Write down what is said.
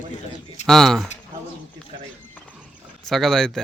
ಹಾಂ, ಸಖತ್ತಾಗೈತೆ.